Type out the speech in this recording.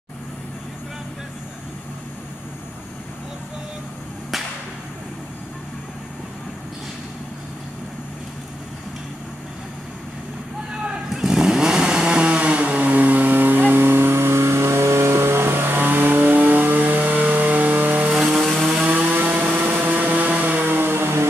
Připravte se. Pozor!